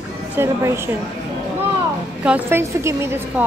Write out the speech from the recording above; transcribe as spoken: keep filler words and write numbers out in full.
Celebration. Guys, thanks for giving me this car.